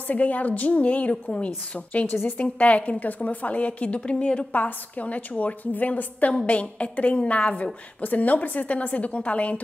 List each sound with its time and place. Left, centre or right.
0.1 s a woman's voice: left